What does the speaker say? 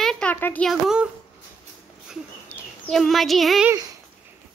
Tata Tiago. ये अम्मा जी हैं।